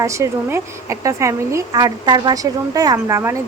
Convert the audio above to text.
পাশের রুমে একটা ফ্যামিলি, আর তার পাশের রুমটাই আমরা, মানে।